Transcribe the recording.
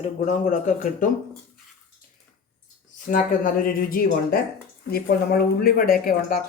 ഒരു ഗുണവും കൂടെ കിട്ടും. സ്നാക്ക് നല്ലൊരു രുചിയുമുണ്ട്. ഇപ്പോൾ നമ്മൾ ഉള്ളിവടയൊക്കെ ഉണ്ടാക്കാൻ.